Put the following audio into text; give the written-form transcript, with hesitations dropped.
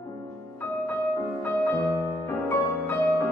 (no speech)